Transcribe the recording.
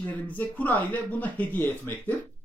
Kura ile bunu hediye etmektir.